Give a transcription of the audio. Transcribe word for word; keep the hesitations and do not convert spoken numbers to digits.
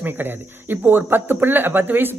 கிடையாது. இப்போ ஒரு பத்து பிள்ளை பத்து வயசு.